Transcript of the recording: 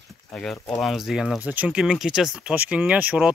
Agar olamiz deganlar bo'lsa, chunki men kechasi Toshkentga Sho'rot.